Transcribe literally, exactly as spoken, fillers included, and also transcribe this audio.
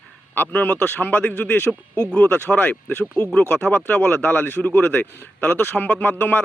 আপনার মতো সাংবাদিক যদি এসব উগ্রতা ছড়ায়, এসব উগ্র কথাবার্তা বলে, দালালি শুরু করে দেয়, তাহলে তো সংবাদ মাধ্যম আর।